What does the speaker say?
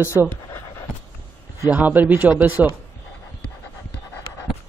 यहाँ पर भी 2400।